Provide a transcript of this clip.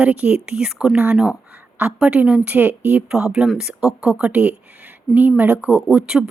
దగ్గరికి తీసుకున్నానో అప్పటి నుంచే ఈ ప్రాబ్లమ్స్ ఒక్కొక్కటి నీ మెడకు ఉచ్చు.